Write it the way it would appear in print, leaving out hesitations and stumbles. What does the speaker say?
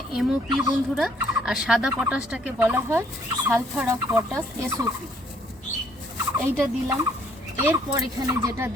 MOP বন্ধুরা, আর সাদা পটাশটাকে বলা হয় sulphur of potash, SOP। এইটা দিলাম। এরপর এখানে যেটা